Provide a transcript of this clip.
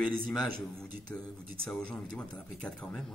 Les images, vous dites ça aux gens, vous dites, ouais, t'en as pris 4 quand même.